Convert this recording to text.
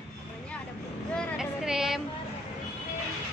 Banyak ada burger, ada Es krim.